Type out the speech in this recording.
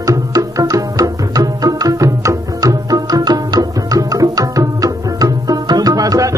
Numfasa.